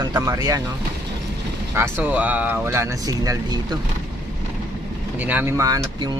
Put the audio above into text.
Santa Maria, no? Kaso wala nang signal dito. Hindi namin mahanap yung